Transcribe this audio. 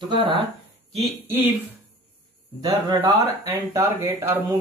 तो कह रहा कि if the radar and target are